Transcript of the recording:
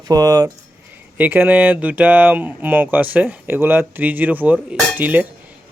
পর এখানে দুইটা মগ আছে, এগুলা 304 স্টিলের।